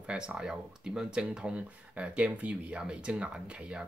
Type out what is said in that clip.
Professor，又點樣精通game theory 啊、眉精眼企啊。